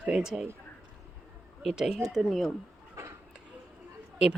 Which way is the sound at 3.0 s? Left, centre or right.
Right.